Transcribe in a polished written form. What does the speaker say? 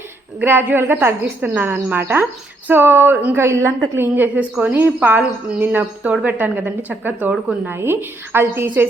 గ్రాడ్యువల్గా తగ్గిస్తున్నాను అనమాట. సో ఇంకా ఇల్లంతా క్లీన్ చేసేసుకొని పాలు నిన్న తోడుపెట్టాను కదండి, చక్కగా తోడుకున్నాయి. అది తీసేసి.